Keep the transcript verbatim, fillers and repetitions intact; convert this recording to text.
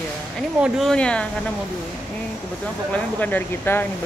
Ya, ini modulnya, karena modulnya. Ini kebetulan fog lampnya bukan dari kita, ini.